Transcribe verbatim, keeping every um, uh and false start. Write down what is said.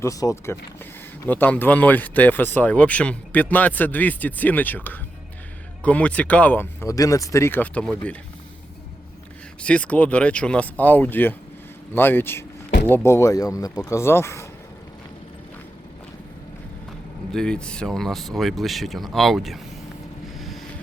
До сотки. Ну, там два нуль T F S I. В общем, п'ятнадцять двісті цінничок. Кому цікаво, одинадцятий рік автомобіль. Всі скло, до речі, у нас Audi, навіть лобове я вам не показав. Дивіться, у нас, ой, блищить он, Audi.